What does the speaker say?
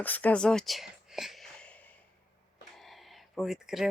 Так сказати, повідкривала.